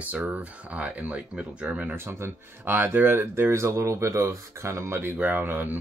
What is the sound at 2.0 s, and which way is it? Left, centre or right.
Speech, right.